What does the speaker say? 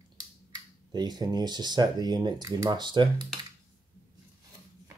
that you can use to set the unit to be master.